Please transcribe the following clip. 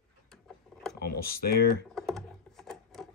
Almost there.